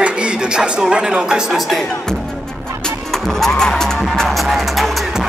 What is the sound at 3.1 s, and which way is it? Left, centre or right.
Music, centre.